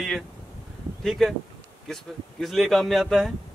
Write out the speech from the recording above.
है, ठीक है। किस लिए काम में आता है?